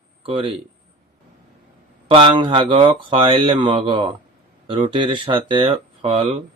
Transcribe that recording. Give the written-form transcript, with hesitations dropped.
করি। পাং হাগ খয়েল মগ, রুটির সাথে ফল।